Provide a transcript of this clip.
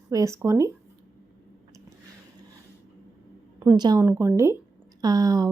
వేసుకొని ఉంచామనుకోండి.